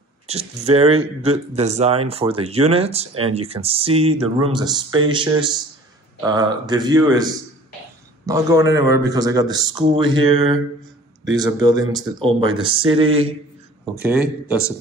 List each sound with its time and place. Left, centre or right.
0.3 s speech: centre
8.3 s speech: centre
11.6 s speech: centre
13.9 s a man's voice: centre